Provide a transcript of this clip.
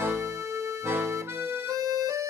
(no speech)